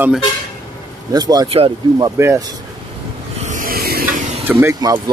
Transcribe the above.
That's why I try to do my best to make my vlog.